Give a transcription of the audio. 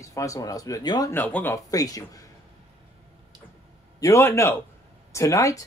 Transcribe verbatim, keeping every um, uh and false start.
Find someone else. You know what? No, we're gonna face you. You know what? No. Tonight,